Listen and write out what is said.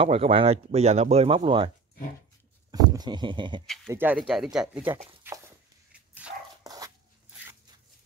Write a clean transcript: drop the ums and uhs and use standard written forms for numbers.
Móc rồi các bạn ơi, bây giờ nó bơi móc luôn rồi. Đi chơi, đi chơi, đi chơi, đi chơi.